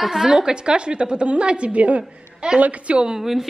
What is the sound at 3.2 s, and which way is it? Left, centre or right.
Speech, centre.